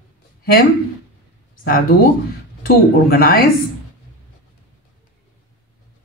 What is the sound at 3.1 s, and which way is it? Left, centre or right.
Speech, left.